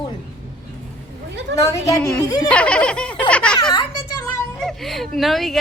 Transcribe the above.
નવી ગાડી લીધી ને, આને ચલાવે. નવી.